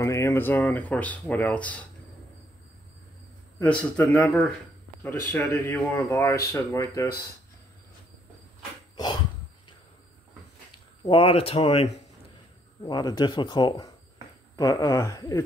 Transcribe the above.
On Amazon, of course, what else? This is the number of the shed if you want to buy a shed like this. A lot of time, a lot of difficult, but